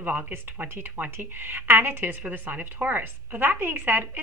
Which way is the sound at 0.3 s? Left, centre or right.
Right.